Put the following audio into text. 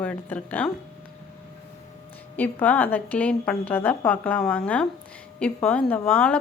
எடுத்திருக்கேன். இப்போ அதை க்ளீன் பண்ணுறத பார்க்கலாம் வாங்க. இப்போ இந்த வாழை.